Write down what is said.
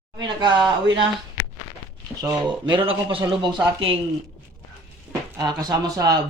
Kami naka-uwi na. So, meron akong pasalubong sa aking kasama sa